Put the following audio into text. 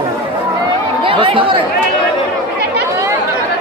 बस ना.